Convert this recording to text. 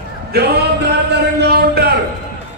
జవాబుదారితనంగా ఉంటారు.